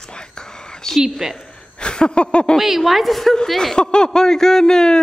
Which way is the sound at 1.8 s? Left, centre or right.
Left.